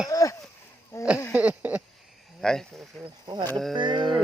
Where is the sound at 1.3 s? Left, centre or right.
Right.